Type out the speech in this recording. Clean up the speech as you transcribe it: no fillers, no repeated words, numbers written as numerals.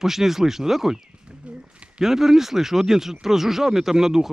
Почти не слышно, да, Коль? Я, например, не слышу. Один что-то прожужжал мне там над ухом.